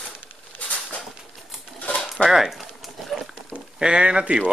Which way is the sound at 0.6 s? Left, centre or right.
Left.